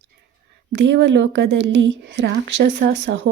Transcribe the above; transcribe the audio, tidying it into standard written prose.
ದೇವಲೋಕದಲ್ಲಿ ರಾಕ್ಷಸ.